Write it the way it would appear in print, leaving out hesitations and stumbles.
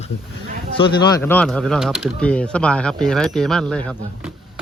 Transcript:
ส่วนที่นอนก็นอนครับพี่น้องครับเป็นเปลสบายครับเปลไผเปลมั่นเลยครับเนี่ย